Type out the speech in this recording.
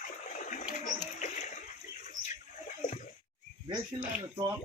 বেশি লাগে টক।